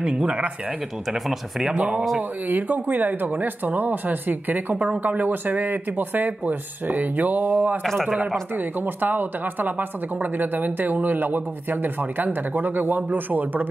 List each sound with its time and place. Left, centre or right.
0.0 s speech: right
1.0 s speech: centre
1.8 s speech: right
2.4 s speech: right
4.7 s speech: right
5.0 s speech: right
7.8 s speech: centre
8.5 s speech: right